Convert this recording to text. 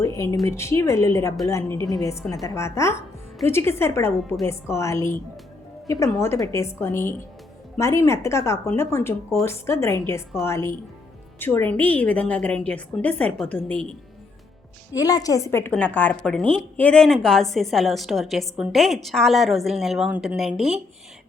ఎండుమిర్చి, వెల్లుల్లి రబ్బలు అన్నింటినీ వేసుకున్న తర్వాత రుచికి సరిపడా ఉప్పు వేసుకోవాలి. ఇప్పుడు మూత పెట్టేసుకొని మరీ మెత్తగా కాకుండా కొంచెం కోర్స్గా గ్రైండ్ చేసుకోవాలి. చూడండి, ఈ విధంగా గ్రైండ్ చేసుకుంటే సరిపోతుంది. ఇలా చేసి పెట్టుకున్న కారపొడిని ఏదైనా గాజు సీసాలో స్టోర్ చేసుకుంటే చాలా రోజులు నిల్వ ఉంటుందండి.